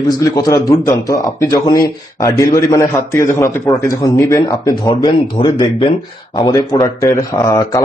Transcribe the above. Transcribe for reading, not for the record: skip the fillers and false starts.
ফেব্রিক্সগুলি কতটা দুর্দান্ত। আপনি যখনই ডেলিভারি ম্যানের হাত থেকে যখন আপনি প্রোডাক্টটি যখন নেবেন, আপনি ধরবেন, ধরে দেখবেন আমাদের প্রোডাক্টের কালার।